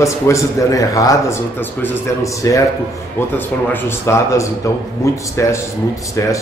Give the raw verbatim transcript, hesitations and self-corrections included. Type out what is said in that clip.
Coisas deram erradas, outras coisas deram certo, outras foram ajustadas, então muitos testes, muitos testes.